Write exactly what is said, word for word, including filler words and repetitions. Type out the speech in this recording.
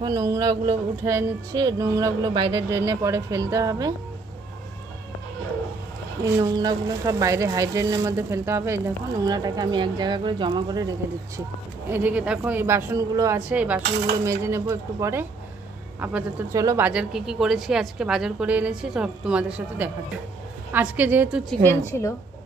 নোংরাগুলো উঠে নিচ্ছি, নোংরাগুলো বাইরে ড্রেনে পরে ফেলতে হবে। এই নোংরাগুলো সব বাইরে হাইড্রেনের মধ্যে ফেলতে হবে। এই দেখো নোংরাটাকে আমি এক জায়গা করে জমা করে রেখে দিচ্ছি। এদিকে দেখো এই বাসনগুলো আছে, এই বাসনগুলো মেজে নেবো একটু পরে। আপাতত চলো বাজার কী কী করেছি আজকে, বাজার করে এনেছি সব তোমাদের সাথে দেখাচ্ছি। আজকে যেহেতু চিকেন ছিল।